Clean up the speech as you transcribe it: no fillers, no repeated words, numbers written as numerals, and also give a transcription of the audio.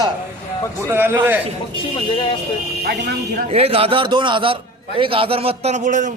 पूर्ण झालेलं आहे. पक्षी म्हणजे काय असतं? 1000, 2000, 1000 मत्ताना पुढे.